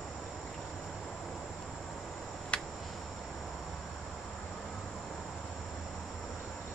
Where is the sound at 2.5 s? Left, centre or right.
Left.